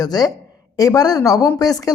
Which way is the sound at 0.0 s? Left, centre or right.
Left.